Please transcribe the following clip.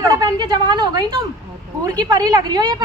कपड़े पहन के जवान हो गई तुम, हूर की परी लग रही हो ये।